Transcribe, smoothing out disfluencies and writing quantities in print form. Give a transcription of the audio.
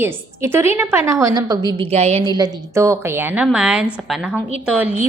Ito rin ang panahon ng pagbibigayan nila dito, kaya naman sa panahong ito,